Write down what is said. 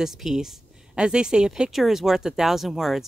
This piece. As they say, a picture is worth 1,000 words.